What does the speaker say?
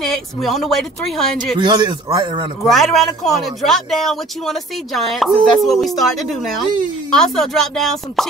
Next, we're on the way to 300. 300 is right around the corner. Right around the corner. Drop down what you want to see, Giants, since that's what we start to do now. Also, drop down some